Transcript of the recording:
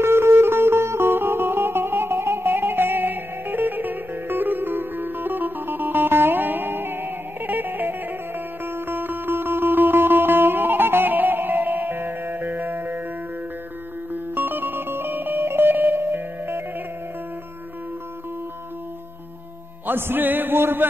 Asri gurbet.